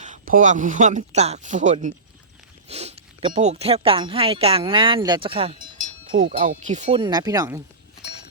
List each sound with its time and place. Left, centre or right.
0.0 s speech: right; by 7.6 s centre